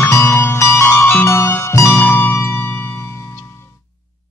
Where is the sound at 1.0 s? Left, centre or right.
Left.